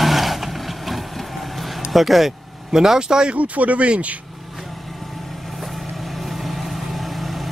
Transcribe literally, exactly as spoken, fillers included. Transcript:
Oké, maar nou sta je goed voor de winch.